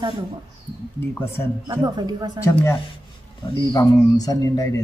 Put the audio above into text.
Sân đúng không? Đi qua sân. Bắt buộc phải đi qua sân. Chấp nhận. Đi vòng sân lên đây để.